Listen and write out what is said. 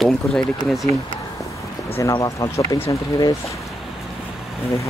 Donker zou jullie kunnen zien. We zijn al aan het shoppingcenter geweest. En we